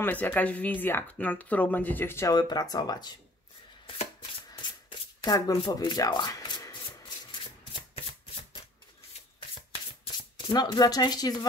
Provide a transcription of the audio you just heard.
Pomysł, jakaś wizja, nad którą będziecie chciały pracować. Tak bym powiedziała. No, dla części z